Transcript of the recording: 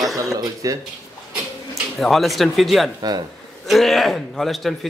মাশাআল্লাহ হইছে। Holstein Friesian. হ্যাঁ। হলস্টেইন।